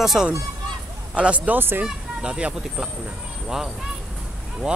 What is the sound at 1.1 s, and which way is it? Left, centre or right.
Speech, centre.